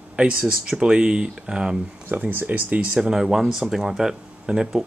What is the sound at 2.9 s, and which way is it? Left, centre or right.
Speech, centre.